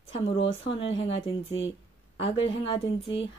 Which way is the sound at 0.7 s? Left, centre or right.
Left.